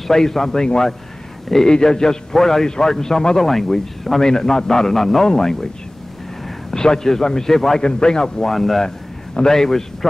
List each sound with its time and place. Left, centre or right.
0.1 s a man's voice: centre
3.3 s a man's voice: centre
6.7 s a man's voice: centre
7.8 s a man's voice: left
8.5 s a man's voice: centre
8.8 s a sound: left
9.6 s a man's voice: centre